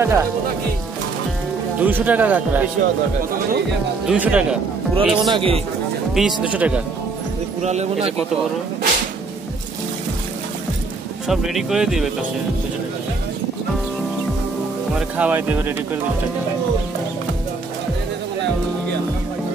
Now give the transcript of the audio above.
টাকা, 200 টাকা কাঁকড়া, 200 টাকা। পুরা লেবো নাকি? পিস 200 টাকা। পুরা লেবো নাকি? কত বড়, সব রেডি করে দিবে তো সে 200 টাকা। তোমার খাওয়াই দেবে রেডি করে 200 টাকা।